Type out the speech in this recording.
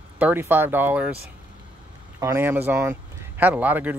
$35 on Amazon. Had a lot of good